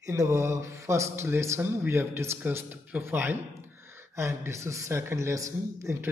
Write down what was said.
In our first lesson, we have discussed profile, and this is second lesson,